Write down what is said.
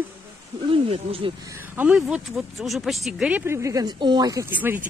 Ну нет, можно. А мы вот уже почти к горе приближаемся. Ой, какие, смотрите,